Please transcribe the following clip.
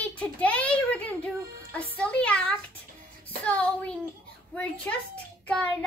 Today we're gonna do a silly act. So we're just gonna.